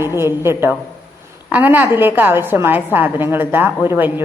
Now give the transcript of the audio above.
എല്ല് കേട്ടോ. അങ്ങനെ അതിലേക്ക് ആവശ്യമായ സാധനങ്ങൾ ഇതാ ഒരു വലിയ.